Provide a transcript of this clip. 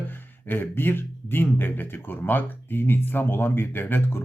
Bir din devleti kurmak, dini İslam olan bir devlet kurmak.